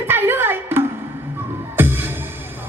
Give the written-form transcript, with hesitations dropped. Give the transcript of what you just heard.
ใจหรือไง